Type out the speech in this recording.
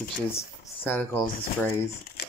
Which is Santa Claus's phrase.